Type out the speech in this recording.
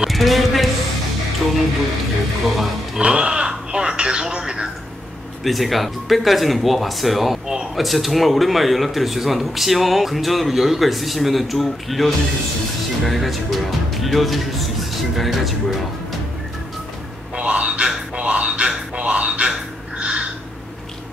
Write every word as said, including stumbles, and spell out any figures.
천일백 정도 될 것 같아요. 헐, 개소름이네. 근데 제가 육백까지는 모아봤어요. 어. 아, 진짜 정말 오랜만에 연락드려서 죄송한데 혹시 형 금전으로 여유가 있으시면은 좀 빌려주실 수 있으신가 해가지고요. 빌려주실 수 있으신가 해가지고요. 어, 안 돼. 어, 안 돼. 어, 안 돼.